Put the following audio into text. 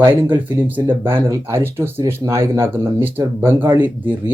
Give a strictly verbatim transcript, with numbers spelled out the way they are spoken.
വയലുങ്കൽ ഫിലിംസിന്റെ ബാനറിൽ അരിസ്റ്റോ സുരേഷ് നായകനാകുന്ന mister Bengali the.